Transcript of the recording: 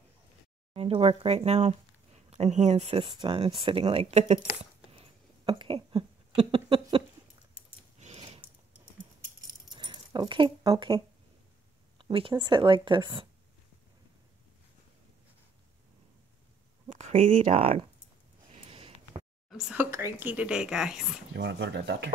Trying to work right now, and he insists on sitting like this. Okay. Okay. We can sit like this. Crazy dog. I'm so cranky today, guys. You want to go to the doctor?